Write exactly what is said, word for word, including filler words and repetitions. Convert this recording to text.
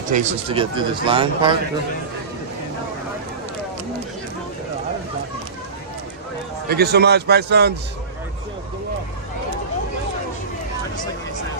It takes us to get through this line park. Thank you so much. Bye, Suns.